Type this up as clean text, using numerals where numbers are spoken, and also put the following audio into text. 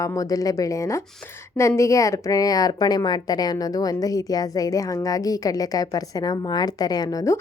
ಮೊದಲನೇ ಬೆಳೆಯನ್ನು ನಂದಿಗೆ ಅರ್ಪಣೆ ಮಾಡ್ತಾರೆ ಅನ್ನೋದು ಒಂದು ಇತಿಹಾಸ ಇದೆ. ಹಾಗಾಗಿ ಈ ಕಡಲೆಕಾಯಿ ಪರಿಸೆನ ಮಾಡ್ತಾರೆ ಅನ್ನೋದು.